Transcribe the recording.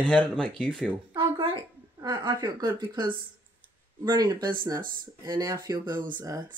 And how did it make you feel? Oh, great. I felt good because running a business and our fuel bills are